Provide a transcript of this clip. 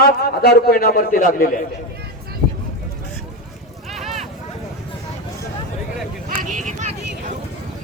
5,000 रुपये इनामवरती लागलेले आहे.